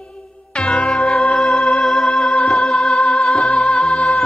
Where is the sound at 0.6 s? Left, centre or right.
Centre.